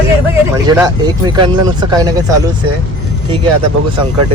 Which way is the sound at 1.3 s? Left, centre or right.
Centre.